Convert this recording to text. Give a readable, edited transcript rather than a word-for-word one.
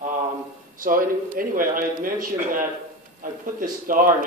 So anyway, I had mentioned that I put this star